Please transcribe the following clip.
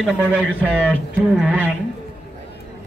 Number रहेको छ 21।